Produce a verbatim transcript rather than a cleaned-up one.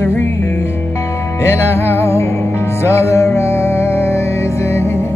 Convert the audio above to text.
In a house of the rising.